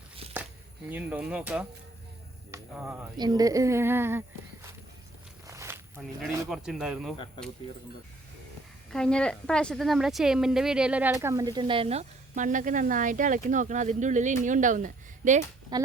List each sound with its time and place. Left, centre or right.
0.9 s speech: centre
5.5 s speech: centre
8.9 s a woman's voice: centre; by 15.4 s right
15.7 s speech: centre